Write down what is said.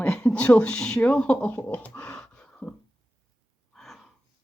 Çalışıyor.